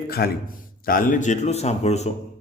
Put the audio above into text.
ખાલી તાલને જેટલું સાંભળશો.